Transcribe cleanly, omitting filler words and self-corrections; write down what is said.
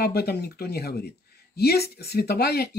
Об этом никто не говорит. Есть световая.